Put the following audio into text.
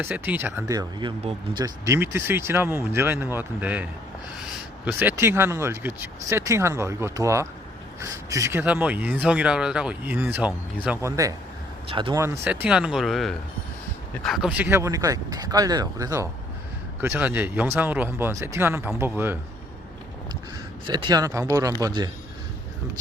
세팅이 잘 안 돼요. 이게 뭐 문제, limit 스위치나 뭐 문제가 있는 것 같은데, 그 세팅하는 걸, 이거 세팅하는 거, 이거 도화 주식회사 뭐 인성이라 그러더라고. 인성 건데 자동화 세팅하는 거를 가끔씩 해보니까 헷갈려요. 그래서 그 제가 이제 영상으로 한번 세팅하는 방법을 한번 이제.